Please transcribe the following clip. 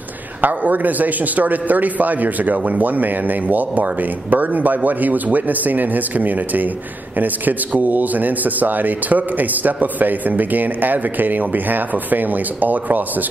Our organization started 35 years ago when one man named Walt Barbee, burdened by what he was witnessing in his community, in his kids' schools, and in society, took a step of faith and began advocating on behalf of families all across this